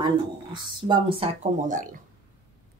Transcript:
Manos. Vamos a acomodarlo.